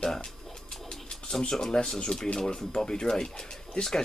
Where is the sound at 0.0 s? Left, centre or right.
Centre.